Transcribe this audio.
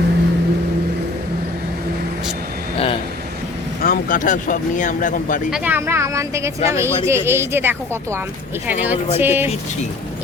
হ্যাঁ, আম কাঁঠাল সব নিয়ে আমরা এখন বাড়ি। আচ্ছা, আমরা আম আনতে গেছিলাম। এই যে দেখো কত আম এখানে হচ্ছে। ফিরছি।